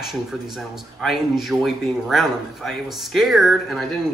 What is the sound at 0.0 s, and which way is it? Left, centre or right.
Speech, centre.